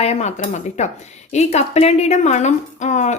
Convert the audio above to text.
മാത്രം മതി കേട്ടോ. ഈ കപ്പലണ്ടിയുടെ മണം.